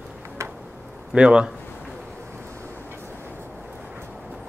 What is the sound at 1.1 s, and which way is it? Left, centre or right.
Speech, centre.